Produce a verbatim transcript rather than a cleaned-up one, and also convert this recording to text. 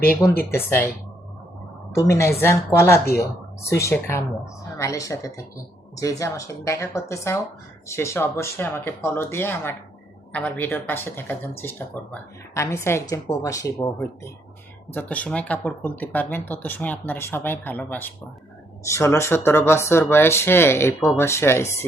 বেগুন দিতে চাই, তুমি নাই যান কলা দিও, সুইসে খামো। আমি মালয়েশিয়াতে থাকি। যে যে আমার সাথে দেখা করতে চাও শেষে অবশ্যই আমাকে ফলো দিয়ে আমার আমার ভিডিওর পাশে থাকার জন্য চেষ্টা করবা। আমি চাই একজন প্রবাসী বউ হইতে। যত সময় কাপড় খুলতে পারবেন তত সময় আপনারা সবাই ভালোবাসবো। ষোলো সতেরো বছর বয়সে এই প্রবাসে আইছি।